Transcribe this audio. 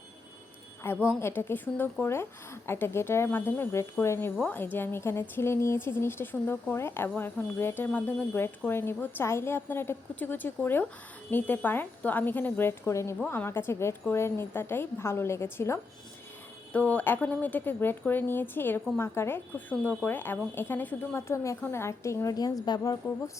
এবং এটাকে সুন্দর করে একটা গ্রেটারের মাধ্যমে গ্রেট করে নিব। এই যে আমি এখানে ছিলে নিয়েছি জিনিসটা সুন্দর করে এবং এখন গ্রেটের মাধ্যমে গ্রেট করে নিব। চাইলে আপনারা এটা কুচি কুচি করেও নিতে পারেন। তো আমি এখানে গ্রেট করে নিব, আমার কাছে গ্রেট করে নিতাটাই ভালো লেগেছিল। তো এখন আমি এটাকে গ্রেট করে নিয়েছি এরকম আকারে খুব সুন্দর করে। এবং এখানে শুধুমাত্র আমি এখন আরেকটা ইনগ্রেডিয়েন্টস ব্যবহার করব।